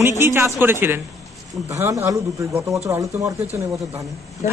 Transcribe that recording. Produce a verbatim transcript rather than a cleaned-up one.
উনি কি চাষ করেছিলেন? ধান আলু দুটোই। গত বছর আলুতে মার খেয়েছেন, এবছর ধানে।